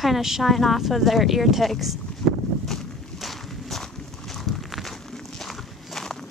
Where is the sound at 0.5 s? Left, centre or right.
Centre.